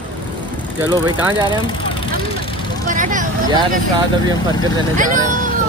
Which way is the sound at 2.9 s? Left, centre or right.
Right.